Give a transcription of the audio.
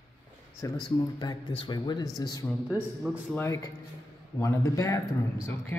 So let's move back this way. What is this room? This looks like one of the bathrooms, okay?